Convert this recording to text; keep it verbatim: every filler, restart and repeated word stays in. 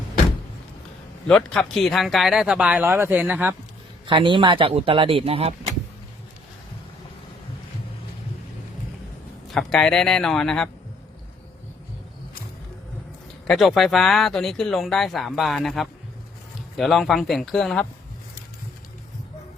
รถขับขี่ทางไกลได้สบายร้อยเปอร์เซ็นต์นะครับ คันนี้มาจากอุตรดิตถ์นะครับ ขับไกลได้แน่นอนนะครับ กระจกไฟฟ้าตัวนี้ขึ้นลงได้สามบานนะครับ เดี๋ยวลองฟังเสียงเครื่องนะครับ